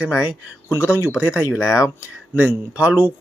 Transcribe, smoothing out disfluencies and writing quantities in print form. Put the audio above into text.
ช่ไหม คุณก็ต้องอยู่ประเทศไทยอยู่แล้ว 1. เพราะลูก